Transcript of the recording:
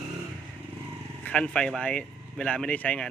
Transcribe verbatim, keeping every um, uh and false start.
คั่นไฟไว้เวลาไม่ได้ใช้งาน